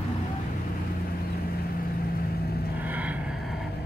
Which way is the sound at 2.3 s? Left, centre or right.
Left.